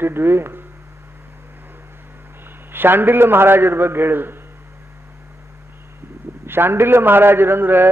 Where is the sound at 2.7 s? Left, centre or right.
Right.